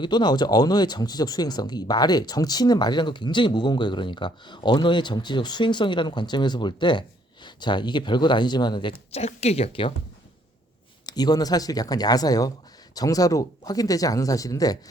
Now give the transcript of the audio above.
여기 또 나오죠. 언어의 정치적 수행성. 이 말에 정치는 말이라는 거 굉장히 무거운 거예요. 그러니까 언어의 정치적 수행성이라는 관점에서 볼 때, 자, 이게 별것 아니지만 내가 짧게 얘기할게요. 이거는 사실 약간 야사예요. 정사로 확인되지 않은 사실인데.